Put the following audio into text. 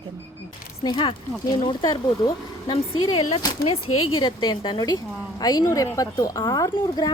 ಸ್ನೇಹ, ನೀವು ನೋಡ್ತಾ ಇರ್ಬೋದು, ನಮ್ಮ ಸೀರೆ ಎಲ್ಲ ಥಿಕ್ನೆಸ್ ಹೇಗಿರುತ್ತೆ ಅಂತ ನೋಡಿ. 570, 600 ಗ್ರಾಮ್.